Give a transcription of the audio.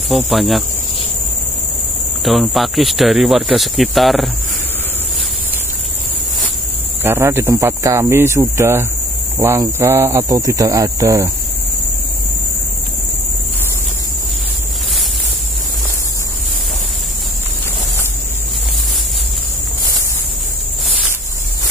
Oh, banyak daun pakis dari warga sekitar, karena di tempat kami sudah langka atau tidak ada.